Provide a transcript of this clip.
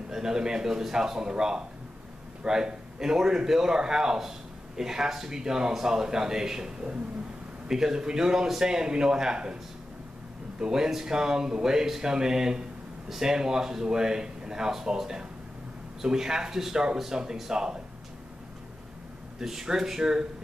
Another man built his house on the rock, right? In order to build our house, it has to be done on solid foundation. Because if we do it on the sand, we know what happens. The winds come, the waves come in, the sand washes away, and the house falls down. So we have to start with something solid. The scripture